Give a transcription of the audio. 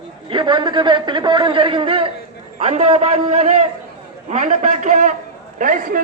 ఈ బంద్కు పిలిపోవడం జరిగింది. అందులో భాగంగానే మండపేటలో రైస్ మిల్.